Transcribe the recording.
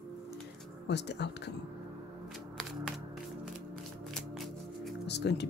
What's the outcome? What's going to